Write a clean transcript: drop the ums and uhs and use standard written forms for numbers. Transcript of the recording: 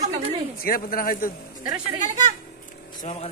Sige na, punta na kayo doon. Tara siya rin. Sumama ka.